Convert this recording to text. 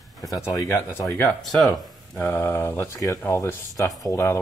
If that's all you got, that's all you got. So let's get all this stuff pulled out of the